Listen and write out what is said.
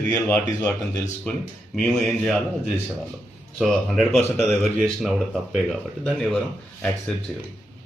Real what is what అని తెలుసుకొని మేము ఏం చేయాలో అది చేసేవాళ్ళం. సో 100% అది ఎవరు చేసినా కూడా తప్పే కాబట్టి దాన్ని ఎవరు యాక్సెప్ట్ చేయరు.